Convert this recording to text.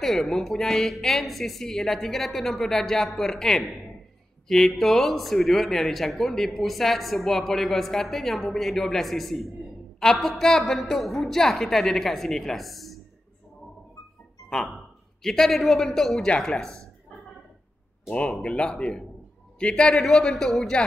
Mempunyai N sisi ialah 360 darjah per N. Hitung sudut yang dicangkung di pusat sebuah poligon sekata yang mempunyai 12 sisi. Apakah bentuk hujah kita ada dekat sini, kelas? Ha. Kita ada dua bentuk hujah, kelas. Oh, gelap dia. Kita ada dua bentuk hujah.